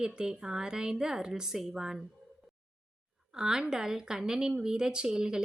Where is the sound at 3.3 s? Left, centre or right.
Centre.